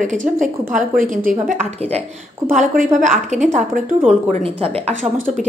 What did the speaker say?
রেখেছিলাম, তাই খুব ভালো করে কিন্তু এইভাবে আটকে যায়। খুব ভালো করে এইভাবে আটকে নিয়ে তারপর একটু রোল করে নিতে হবে। আর সমস্ত পিঠে।